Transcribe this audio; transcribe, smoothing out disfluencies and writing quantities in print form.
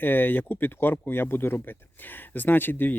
Яку підкормку я буду робити? Значить, дивіться.